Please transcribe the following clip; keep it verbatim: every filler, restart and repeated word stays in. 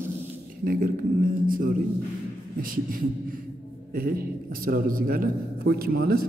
ይሄ ነገር ግን sorry፣ እሺ፣ ይሄ አሰራሩ እዚህ ጋር አለ። Foci ማለት።